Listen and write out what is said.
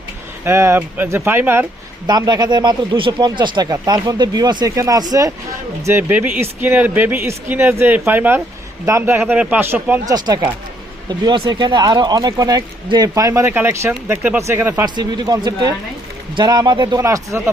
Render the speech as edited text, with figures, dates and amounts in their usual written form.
যে প্রাইমার, দাম রাখা যায় মাত্র 250 টাকা। তারপর ভিউয়ার্স, এখানে আছে যে বেবি স্কিনের যে প্রাইমার, দাম রাখা যাবে 550 টাকা। তো ভিউয়ার্স, এখানে আরও অনেক অনেক যে প্রাইমারের কালেকশন দেখতে পাচ্ছি এখানে ফার্সি বিউটি কনসেপ্টে। যারা আমাদের দোকানে আসতে চান।